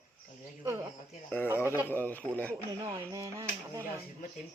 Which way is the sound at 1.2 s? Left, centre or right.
Left.